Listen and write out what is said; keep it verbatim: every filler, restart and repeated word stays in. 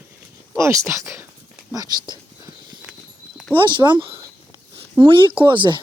Ось так. Бачите. Ось вам мої кози.